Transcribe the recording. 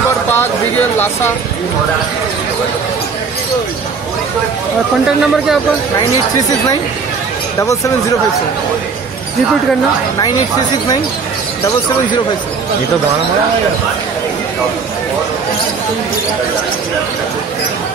बाग बिगेल लासा। और contact number क्या आपका? 9836977057। रिपीट करना। 9836977057। ये तो गाना।